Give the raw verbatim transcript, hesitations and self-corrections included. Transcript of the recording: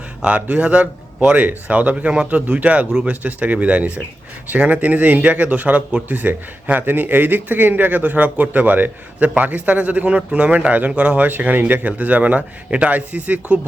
আর দুই হাজার পরে সাউথ আফ্রিকা মাত্র দুইটা গ্রুপ স্টেজ থেকে বিদায় নিছে। সেখানে তিনি যে ইন্ডিয়াকে দোষারোপ করতেছে, হ্যাঁ, তিনি এই দিক থেকে ইন্ডিয়াকে দোষারোপ করতে পারে যে পাকিস্তানে যদি কোনো টুর্নামেন্ট আয়োজন করা হয়, সেখানে ইন্ডিয়া খেলতে যাবে না। এটা আইসিসি খুব।